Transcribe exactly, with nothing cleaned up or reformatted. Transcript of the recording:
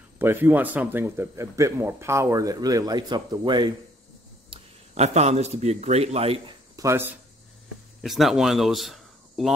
But if you want something with a, a bit more power that really lights up the way, I found this to be a great light. Plus, it's not one of those long